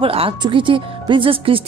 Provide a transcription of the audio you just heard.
पर आ चुकी थी। Princess Christie.